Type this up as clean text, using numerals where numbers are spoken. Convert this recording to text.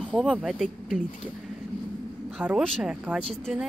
Плохого в этой плитке. Хорошая, качественная.